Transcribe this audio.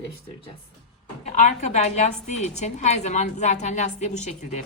Birleştireceğiz. Arka bel lastiği için her zaman zaten lastiği bu şekilde.